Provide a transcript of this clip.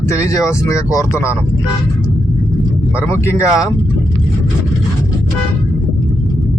తెలియజేయవలసిందిగా కోరుతున్నాను. మరి ముఖ్యంగా.